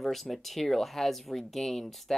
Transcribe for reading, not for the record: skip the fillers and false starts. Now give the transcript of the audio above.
Material has regained status.